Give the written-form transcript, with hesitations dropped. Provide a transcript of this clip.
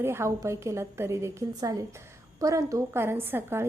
हा उपाय केला तरी देखील चालेल, परंतु कारण सकाळी.